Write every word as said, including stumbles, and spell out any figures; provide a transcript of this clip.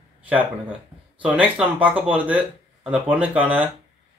Share பண்ணுங்கள். So next நம்ம பார்க்க போகிறது அந்த பொண்ணுக்கான.